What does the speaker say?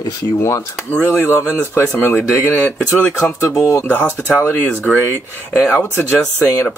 If you want. I'm really loving this place. I'm really digging it. It's really comfortable. The hospitality is great, and I would suggest staying at a